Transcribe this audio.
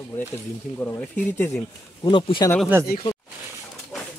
বঢ়িয়াকৈ জিম চিম কৰিব পাৰে, ফ্ৰীতে জিম, কোনো পইচা নালাগে।